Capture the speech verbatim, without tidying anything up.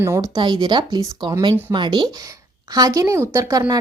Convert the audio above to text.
ನೋಡ್ತಾ ಇದ್ದೀರಾ, please comment ಮಾಡಿ. ಹಾಗೆಯೇ ಉತ್ತರ ಕರ್ನಾಟಕ.